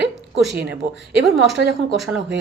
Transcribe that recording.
কষিয়ে নেব। এবার মশলা যখন কষানো হয়ে